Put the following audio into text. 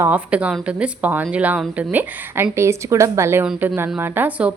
సాఫ్ట్గా ఉంటుంది, స్పాంజ్లా ఉంటుంది అండ్ టేస్ట్ కూడా భలే ఉంటుంది అనమాట. సో